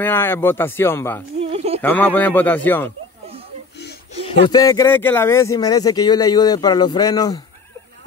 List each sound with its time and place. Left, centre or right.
0.0 s speech: centre
1.4 s a sound: right
1.8 s speech: centre
4.1 s speech: centre